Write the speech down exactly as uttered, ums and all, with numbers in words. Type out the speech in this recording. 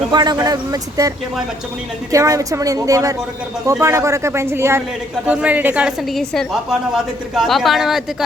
முப்பான குண பிரம்மச்சித்தர், முக்கியமாய் மச்சமுனி நந்தி முக்கியமாய் மச்சமுனி நந்திதேவர், கோபான கோரக்க பதஞ்சலியார், கூர்மலை இடைக்காட சண்டிகேசர், பாப்பான வாதத்திற்கு பாப்பானவாதத்துக்கு.